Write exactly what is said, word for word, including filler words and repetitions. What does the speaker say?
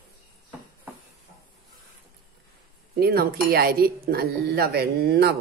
ഇനി നമുക്ക് ഈ അരി നല്ല വെണ്ണ.